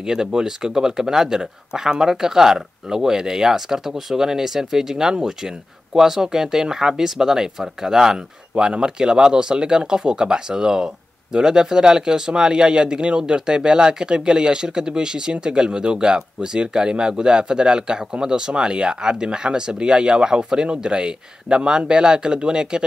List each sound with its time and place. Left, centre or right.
0.0 s speech: right